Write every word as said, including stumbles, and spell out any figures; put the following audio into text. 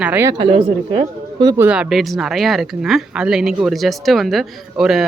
நிறையா கலர்ஸ் இருக்குது. புது புது அப்டேட்ஸ் நிறையா இருக்குங்க. அதில் இன்றைக்கி ஒரு ஜஸ்ட்டு வந்து ஒரு.